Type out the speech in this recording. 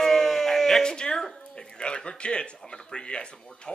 And next year, if you guys are good kids, I'm going to bring you guys some more toys.